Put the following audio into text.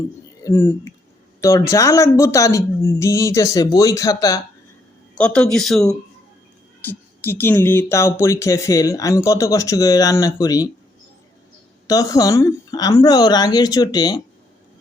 তোর যা লাগবো তা দিতেছে, বই খাতা কত কিছু কি কিনলি, তাও পরীক্ষায় ফেল, আমি কত কষ্ট করে রান্না করি। তখন আমরাও রাগের চোটে।